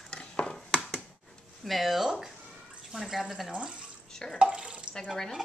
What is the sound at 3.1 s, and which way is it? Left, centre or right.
Speech, centre.